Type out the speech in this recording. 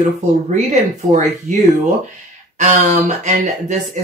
Beautiful reading for you. And this